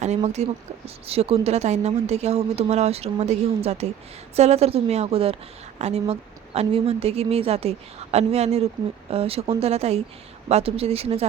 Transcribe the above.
आणि मग ती मग शकुंतला ताईंना म्हणते की अहो, मी तुम्हाला वॉशरूममध्ये घेऊन जाते, चला तर तुम्ही अगोदर. आणि मग अन्वी म्हणते की मी जाते. अन्वी आणि शकुंतला ताई बाथरूमच्या दिशेने जातात.